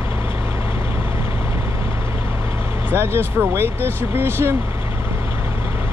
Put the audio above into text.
Is that just for weight distribution?